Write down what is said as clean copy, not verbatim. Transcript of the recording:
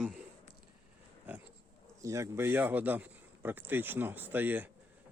Якби ягода практично стає.